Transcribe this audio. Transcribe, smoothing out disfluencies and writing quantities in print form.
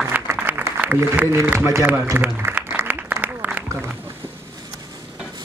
Oyogere n'emitima gy'abantu bano. Mukama.